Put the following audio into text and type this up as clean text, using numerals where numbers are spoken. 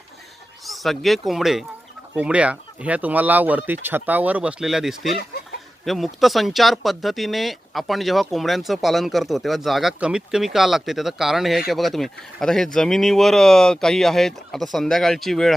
सगळे कोंबड्या ह्या तुम्हाला वरती छतावर बसलेल्या दिसतील. म्हणजे मुक्त संचार पद्धतीने आपण जेव्हा कोंबड्यांचं पालन करतो तेव्हा जागा कमीत कमी का लागते, त्याचं कारण हे आहे की बघा तुम्ही आता हे जमिनीवर काही आहेत. आता संध्याकाळची वेळ.